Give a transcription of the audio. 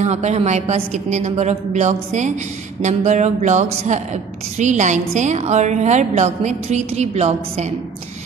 यहाँ पर हमारे पास कितने number of blocks हैं? Number of blocks 3 lines हैं और हर ब्लॉक में 3 3 ब्लॉक्स हैं।